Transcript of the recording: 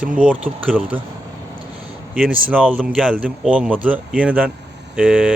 Bu hortum kırıldı. Yenisini aldım geldim, olmadı. Yeniden.